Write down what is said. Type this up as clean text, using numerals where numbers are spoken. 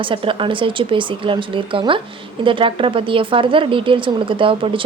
சற்று அனுசரித்து பேசிக்கலாம்னு சொல்லியிருக்காங்க. இந்த டிராக்டரை பற்றிய ஃபர்தர் டீட்டெயில்ஸ் உங்களுக்கு தேவைப்பட்டுச்சு.